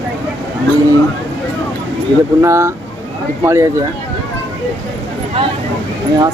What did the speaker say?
आणि इथे पुन्हा दीपमाळी आहेत या. आणि हा.